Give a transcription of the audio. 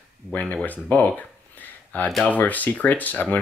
when it was in bulk. Delver of Secrets, I'm going